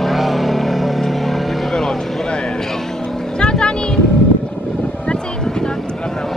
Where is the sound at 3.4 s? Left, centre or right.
Left.